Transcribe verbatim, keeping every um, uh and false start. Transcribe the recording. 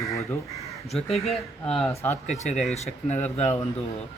ಇರ್ಬೋದು, ಜೊತೆಗೆ ಸಾತ್ ಕಚೇರಿ ಶಕ್ತಿನಗರದ ಒಂದು.